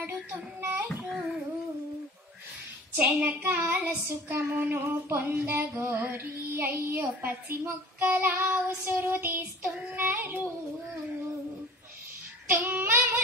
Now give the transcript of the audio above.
ఆడుతున్నారు. చెనకాల సుఖమును పొందగోరి అయ్యో పసి మొక్కలా ఉసురు తీస్తున్నారు. తుమ్మము.